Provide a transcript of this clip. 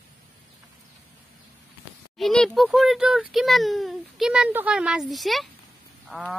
Vini, পুখুৰীটোৰ কিমান কিমান টকাৰ মাছ দিছে?